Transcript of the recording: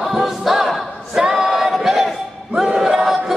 Mahpuslar serbest.